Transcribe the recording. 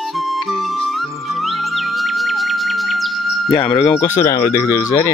यो हाम्रो गाउँ कस्तो राम्रो देख्दो रहेछ यार।